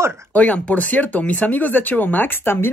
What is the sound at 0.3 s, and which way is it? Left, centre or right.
Speech, centre.